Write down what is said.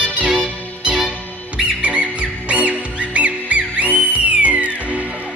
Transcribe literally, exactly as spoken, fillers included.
(no speech)